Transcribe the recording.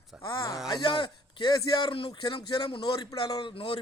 అయ్యా కేసీఆర్ నువ్వు క్షణం క్షణం నోరు ఇప్పుడు.